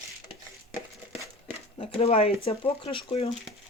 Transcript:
Накривається покришкою.